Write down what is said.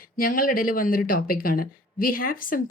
ഞങ്ങളുടെ ഇടയിൽ വന്നൊരു ടോപ്പിക്കാണ്. We have some.